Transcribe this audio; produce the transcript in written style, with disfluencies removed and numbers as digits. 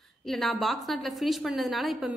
இல்லை, நான் பாக்ஸ் நாட்டில் ஃபினிஷ் பண்ணதுனால இப்போ.